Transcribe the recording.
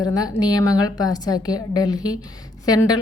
നിയമങ്ങൾ പാസാക്കിയ ഡൽഹി സെൻട്രൽ.